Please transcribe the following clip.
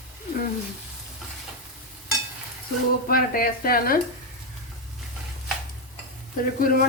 Super ടേസ്റ്റാണ്. ഒരു കുരുമുളക്.